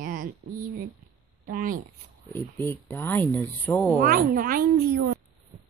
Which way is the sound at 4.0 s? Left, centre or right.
Right.